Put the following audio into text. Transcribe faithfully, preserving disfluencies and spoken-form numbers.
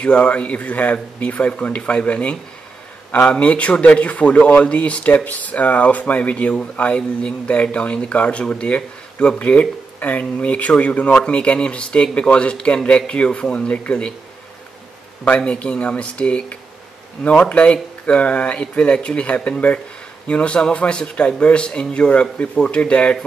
You are if you have B five twenty-five running. Uh, make sure that you follow all the steps uh, of my video. I will link that down in the cards over there to upgrade, and make sure you do not make any mistake, because it can wreck your phone literally by making a mistake. Not like uh, it will actually happen, but you know, some of my subscribers in Europe reported that.